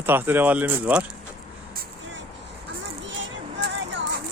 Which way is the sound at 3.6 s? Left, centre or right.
Right.